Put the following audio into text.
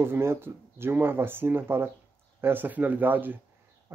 Desenvolvimento de uma vacina para essa finalidade.